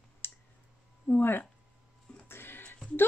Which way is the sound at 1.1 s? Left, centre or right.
Left.